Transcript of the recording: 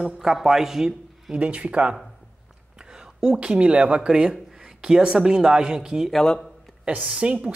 Capaz de identificar. O que me leva a crer que essa blindagem aqui, ela é 100%